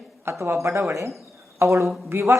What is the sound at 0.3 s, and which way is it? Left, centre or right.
Speech, right.